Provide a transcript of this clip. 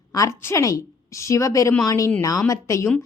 அர்ச்சனை சிவபெருமானின் நாமத்தையும்.